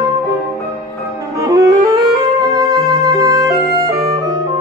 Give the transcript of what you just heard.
(no speech)